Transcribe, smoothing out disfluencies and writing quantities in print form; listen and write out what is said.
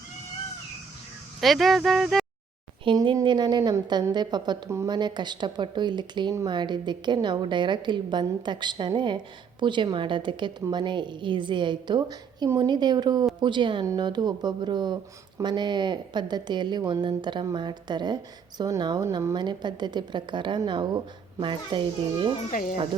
ಹಿಂದಿನ ದಿನವೇ ನಮ್ಮ ತಂದೆ ಪಾಪ ತುಂಬಾ ಕಷ್ಟಪಟ್ಟು ಇಲ್ಲಿ ಕ್ಲೀನ್ ಮಾಡಿದ್ದಕ್ಕೆ ನಾವು ಡೈರೆಕ್ಟ್ ಇಲ್ಲಿ ಬಂದ ತಕ್ಷಣವೇ ಪೂಜೆ ಮಾಡೋದಕ್ಕೆ ತುಂಬಾ ಈಸಿ ಆಯಿತು. ಈ ಮುನಿದೇವರು ಪೂಜೆ ಅನ್ನೋದು ಒಬ್ಬೊಬ್ಬರು ಮನೆ ಪದ್ಧತಿಯಲ್ಲಿ ಒಂದೊಂದು ಥರ ಮಾಡ್ತಾರೆ. ಸೊ ನಾವು ನಮ್ಮನೆ ಪದ್ಧತಿ ಪ್ರಕಾರ ನಾವು ಮಾಡ್ತಾಯಿದ್ದೀವಿ. ಅದು.